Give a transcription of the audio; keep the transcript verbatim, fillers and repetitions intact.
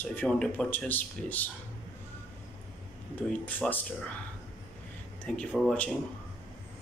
So if you want to purchase, please do it faster. Thank you for watching.